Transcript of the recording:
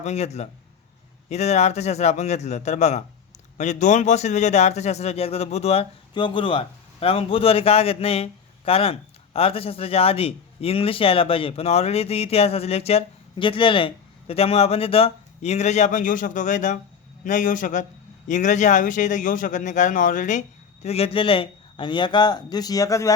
आपण घेतलं, इथं जर अर्थशास्त्र आपण घेतलं तर बघा, म्हणजे दोन पॉसिबल होते अर्थशास्त्राचे, एकदा तर बुधवार किंवा गुरुवार. पण आपण बुधवारी का घेत नाही? कारण अर्थशास्त्राच्या आधी इंग्लिश यायला पाहिजे, पण ऑलरेडी ते इतिहासाचं लेक्चर घेतलेलं आहे, तर त्यामुळे आपण तिथं इंग्रजी आपण घेऊ शकतो का? इथं नाही घेऊ शकत. इंग्रजी हा विषय इथं घेऊ शकत नाही, कारण ऑलरेडी तिथं घेतलेलं आहे आणि एका दिवशी एकाच.